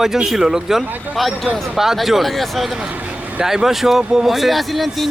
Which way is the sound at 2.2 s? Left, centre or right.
Centre.